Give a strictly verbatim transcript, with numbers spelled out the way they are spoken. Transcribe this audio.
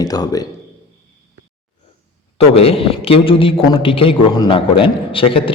নিতে হবে। তবে কেউ যদি কোনো টিকাই গ্রহণ না করেন, সেক্ষেত্রে।